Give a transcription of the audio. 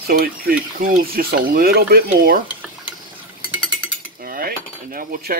So it cools just a little bit more. All right, and now we'll check.